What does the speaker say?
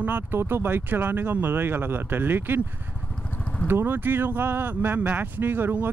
ना तो बाइक चलाने का मज़ा ही अलग आता है। लेकिन दोनों चीज़ों का मैं मैच नहीं करूँगा।